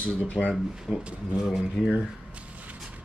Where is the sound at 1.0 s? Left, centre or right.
Right.